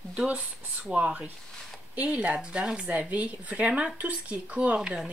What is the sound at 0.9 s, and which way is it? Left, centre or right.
Speech, right.